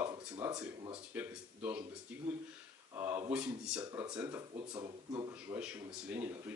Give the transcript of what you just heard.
Вакцинации у нас теперь должен достигнуть 80% от совокупного проживающего населения на той.